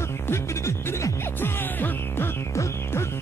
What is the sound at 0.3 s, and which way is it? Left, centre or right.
Music, left.